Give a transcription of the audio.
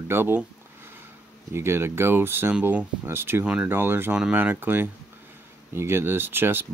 Double. You get a go symbol. That's $200 automatically. You get this chest.